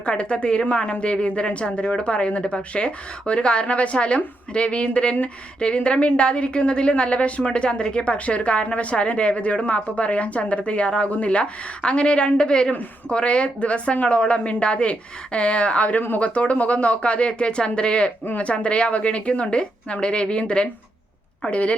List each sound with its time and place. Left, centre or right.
0.0 s a woman's voice: left